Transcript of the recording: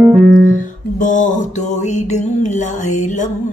Bỏ tôi đứng lại lầm.